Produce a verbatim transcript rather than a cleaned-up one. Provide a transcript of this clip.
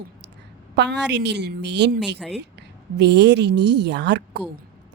பாரினில் மேன்மைகள் வேறினி யார்க்கோ?